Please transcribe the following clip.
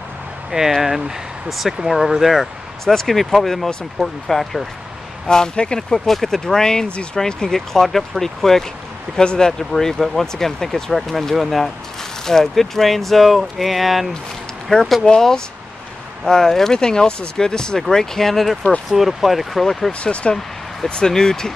And the sycamore over there. So that's going to be probably the most important factor. Taking a quick look at the drains. These drains can get clogged up pretty quick because of that debris, but once again, I think it's recommend doing that. Good drains though, and parapet walls. Everything else is good. This is a great candidate for a fluid applied acrylic roof system. It's the new